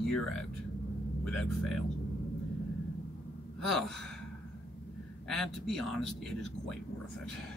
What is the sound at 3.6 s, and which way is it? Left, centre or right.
Speech, centre.